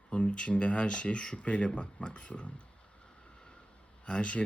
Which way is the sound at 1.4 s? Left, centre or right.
Left.